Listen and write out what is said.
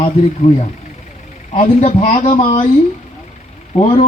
ആദരിക്കുകയാണ്. അതിന്റെ ഭാഗമായി ഓരോ